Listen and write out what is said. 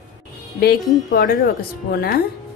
Baking powder 1 spoon.